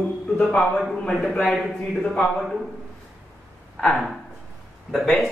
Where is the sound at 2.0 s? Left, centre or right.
Centre.